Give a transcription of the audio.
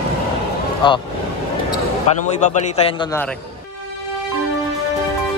Oh. Paano mo ibabalita yan kunwari?